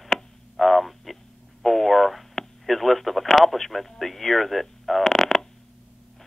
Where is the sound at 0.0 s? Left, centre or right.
Centre.